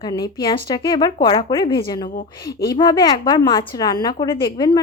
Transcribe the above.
নেই। পেঁয়াজটাকে এবার কড়া করে ভেজে নেবো। এইভাবে একবার মাছ রান্না করে দেখবেন।